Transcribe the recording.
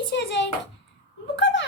İçecek. Bu kadar.